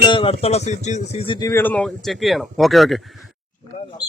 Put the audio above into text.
അടുത്തുള്ള CCTVകൾ ചെക്ക് ചെയ്യണം. Okay okay.